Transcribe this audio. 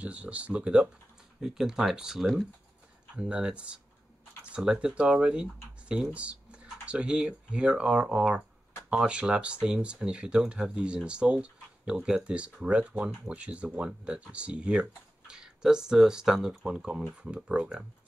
Just look it up. You can type slim and then it's selected already, themes. So here are our ArchLabs themes, and if you don't have these installed, you'll get this red one, which is the one that you see here. That's the standard one coming from the program.